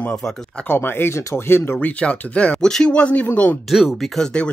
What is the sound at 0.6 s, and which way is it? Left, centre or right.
Speech, left.